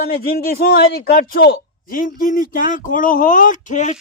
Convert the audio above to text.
તમે જિંદગી શું હારી કાઢશો? જિંદગીની ક્યાં ખોળો હો ઠેઠ.